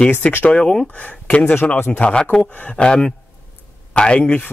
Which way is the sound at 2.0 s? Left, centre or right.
Centre.